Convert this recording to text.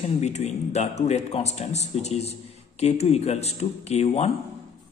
Between the two rate constants, which is K2 equals to K1.